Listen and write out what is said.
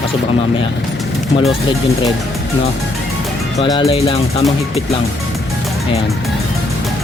Kasi baka mamaya malos thread yung thread, no? So alalay lang, tamang higpit lang. Ayan.